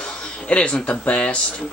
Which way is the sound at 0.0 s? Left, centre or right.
Centre.